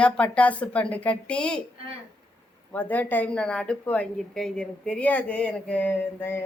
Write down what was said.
பட்டாசு பண்டு கட்டி முதல் டைம் நான் அடுப்பு வாங்கியிருக்கேன். இது எனக்கு தெரியாது. எனக்கு இந்த